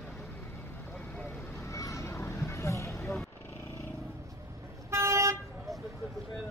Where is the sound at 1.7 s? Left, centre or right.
Left.